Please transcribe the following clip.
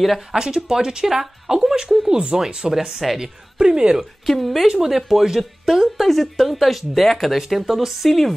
A gente pode tirar algumas conclusões sobre a série. Primeiro, que mesmo depois de tantas e tantas décadas tentando se livrar